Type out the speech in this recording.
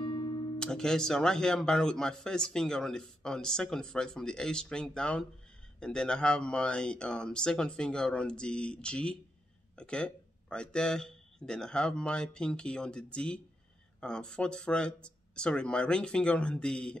Okay, so right here I'm barring with my first finger on the second fret from the A string down, and then I have my second finger on the G, okay, right there. And then I have my pinky on the D, fourth fret, sorry, my ring finger on the